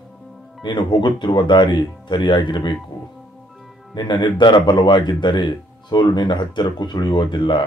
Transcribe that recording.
ನೀನು ಹೋಗುತ್ತಿರುವ ದಾರಿ ಸರಿಯಾಗಿರಬೇಕು. ನಿನ್ನ ನಿರ್ಧಾರ ಬಲವಾಗಿದ್ದರೆ ಸೋಲು ನಿನ್ನ ಹತ್ತಿರಕ್ಕೂ ಸುಳಿಯುವುದಿಲ್ಲ.